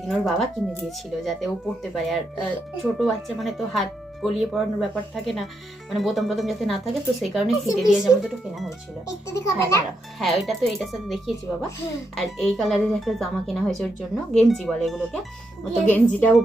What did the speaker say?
ওর বাবা কিনে দিয়েছিল যাতে ও পরতে পারে। আর ছোট বাচ্চা মানে তো হাত গলিয়ে পড়ানোর ব্যাপার থাকে না, মানে বোতাম টোতাম যাতে না থাকে, তো সেই কারণে ফিতে দিয়ে জামা দুটো কেনা হয়েছিল। হ্যাঁ দাঁড়াও, হ্যাঁ ওইটা তো এটার সাথে দেখিয়েছি বাবা। আর এই কালারের একটা জামা কেনা হয়েছে ওর জন্য, গেঞ্জি বলে এগুলোকে। তো গেঞ্জিটাও।